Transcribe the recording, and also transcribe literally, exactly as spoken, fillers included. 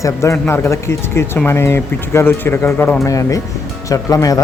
శబ్దం వింటున్నారు కదా, కీచు కీచుమని పిచ్చుకలు చిలుకలు కూడా ఉన్నాయండి చెట్ల మీద.